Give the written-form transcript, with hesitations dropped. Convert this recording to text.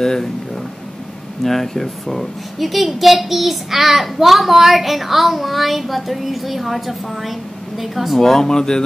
There you go. Yeah, I have four. You can get these at Walmart and online, but they're usually hard to find. They cost Walmart, they